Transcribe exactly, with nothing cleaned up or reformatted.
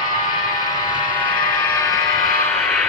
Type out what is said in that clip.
(no speech)